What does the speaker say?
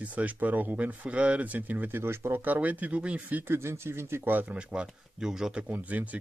Para o Ruben Ferreira, 292 para o Carletti e do Benfica 224, mas claro, Diogo Jota com